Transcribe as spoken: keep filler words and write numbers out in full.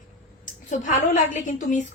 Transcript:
So ভালো লাগলে কিন্তু মিস।